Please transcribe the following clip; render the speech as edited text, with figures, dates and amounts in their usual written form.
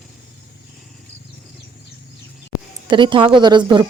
तर इथं अगोदरच भरपूर.